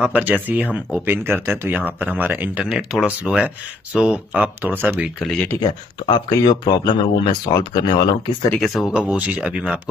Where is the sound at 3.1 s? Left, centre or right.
Right.